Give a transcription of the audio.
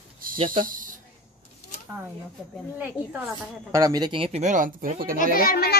Ya está. Ay, no, qué pena. Le quitó la tarjeta. Para mire quién es primero, antes, porque no vaya a ver.